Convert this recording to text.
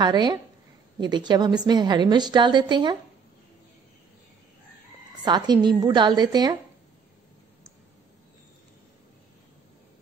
रहे हैं। ये देखिए, अब हम इसमें हरी मिर्च डाल देते हैं, साथ ही नींबू डाल देते हैं।